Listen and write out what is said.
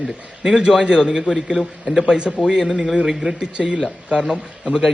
നിങ്ങൾ ജോയിൻ ചെയ്തോ, നിങ്ങൾക്ക് ഒരിക്കലും എന്റെ പൈസ പോയി എന്ന് നിങ്ങൾ റിഗ്രറ്റ് ചെയ്യില്ല. കാരണം നമ്മൾ